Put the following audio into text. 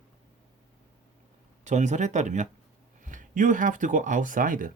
전설에 따르면 you have to go outside.